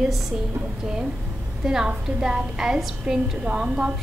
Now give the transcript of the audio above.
Saying okay. Then after that, else print wrong option.